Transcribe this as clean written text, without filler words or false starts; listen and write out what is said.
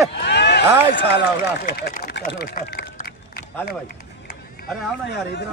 हाय साला, चलो। आले भाई, अरे आओ ना यार, इधर।